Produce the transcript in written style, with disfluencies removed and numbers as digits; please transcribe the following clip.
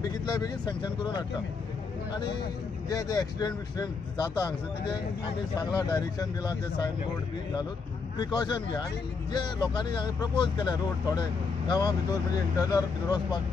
बेगींतल्या बेगीन सँक्शन करून हाडटा. आनी जे ते एक्सिडेंट बिक्सिडेंट जाता हांगसर तेजे आमी सांगलां, डायरेक्शन दिलां, ते सायन बोर्ड बी घालून प्रिकॉशन घे. आनी जे लोकांनी हांगा प्रपोज केल्या रोड थोडे गांवां भितर, म्हणजे इंटरनल भितर वचपाक.